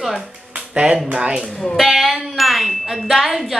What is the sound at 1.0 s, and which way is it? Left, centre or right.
Speech, right.